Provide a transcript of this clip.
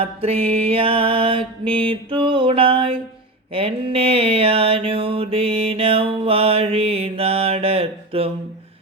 രാത്രിയഗ്നി തൂണായി എന്നെ അനുദിനം വഴി നടത്തും.